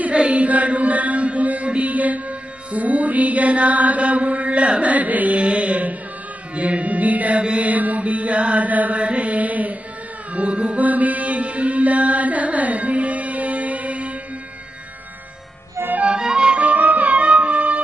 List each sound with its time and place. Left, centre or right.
0.1 s chant: right
1.7 s music: right
4.9 s mantra: right
10.3 s music: right
10.9 s mantra: right
16.2 s music: centre; by 17.8 s right